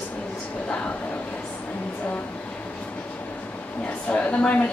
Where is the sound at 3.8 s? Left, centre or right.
Left.